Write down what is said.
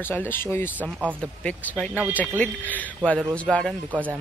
So I'll just show you some of the pics right now which I clicked by the rose garden, because I'm